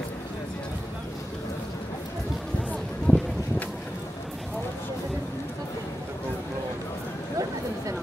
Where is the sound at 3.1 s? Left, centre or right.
Centre.